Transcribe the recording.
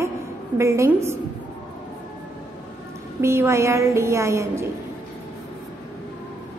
Buildings, BUILDING।